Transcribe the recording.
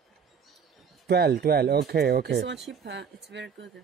12, 12. Okay. This one cheaper. It's very good.